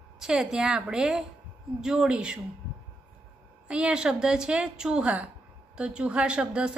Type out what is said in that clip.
છે ત્યાં આપણે જોડીશું. અહીંયા શબ્દ છે ચૂહા, તો ચૂહા શબ્દ.